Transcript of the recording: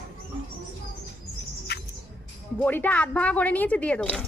বড়িটা আধ ভাঙা করে নিয়েছি, দিয়ে দেবো।